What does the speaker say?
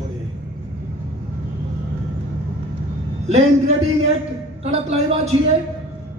Land grabbing act કડક લાવ્યા છીએ.